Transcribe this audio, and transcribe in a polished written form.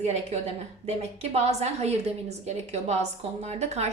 Gerekiyor deme. Demek ki bazen hayır demeniz gerekiyor bazı konularda. Karşı